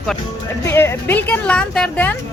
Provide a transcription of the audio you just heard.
Vilken land är den?